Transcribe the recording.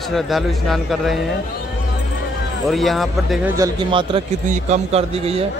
श्रद्धालु स्नान कर रहे हैं। और यहाँ पर देख रहे हैं जल की मात्रा कितनी कम कर दी गई है।